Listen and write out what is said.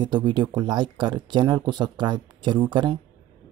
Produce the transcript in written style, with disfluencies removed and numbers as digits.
तो वीडियो को लाइक कर चैनल को सब्सक्राइब जरूर करें।